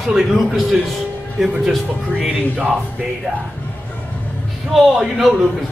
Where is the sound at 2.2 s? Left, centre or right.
Right.